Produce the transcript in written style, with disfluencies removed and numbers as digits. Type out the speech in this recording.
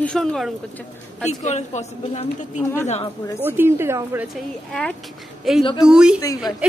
ভীষণ গরম করছে। কি করে পসিবল? আমি তো তিনটে জামা পরেছি। ও তিনটে জামা পরেছে, এই এক, এই দুই।